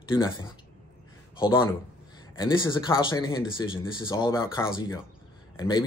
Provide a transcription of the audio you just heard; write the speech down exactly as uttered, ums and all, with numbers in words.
Do nothing. Hold on to him. And this is a Kyle Shanahan decision. This is all about Kyle's ego. And maybe